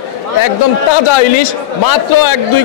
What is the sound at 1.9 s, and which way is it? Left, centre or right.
Speech, left.